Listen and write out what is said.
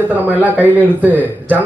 நம்ம எல்லாம் கையில எடுத்து.